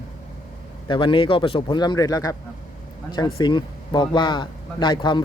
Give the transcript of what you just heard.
แต่วันนี้ก็ประสบผลสำเร็จแล้วครับ ช่างสิงห์บอกว่าได้ความ